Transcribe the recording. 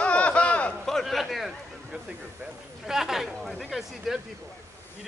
Fun fact. Batman. Good thing you're Batman. I think I see dead people.